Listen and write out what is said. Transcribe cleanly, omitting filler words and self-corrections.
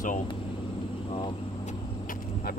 So I